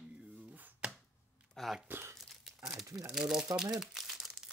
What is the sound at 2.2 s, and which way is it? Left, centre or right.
Crumpling, centre.